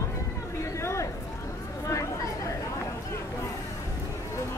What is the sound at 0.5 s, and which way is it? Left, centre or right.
Chatter, left.